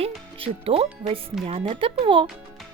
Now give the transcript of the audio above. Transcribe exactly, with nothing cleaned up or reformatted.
Чи то весняне тепло.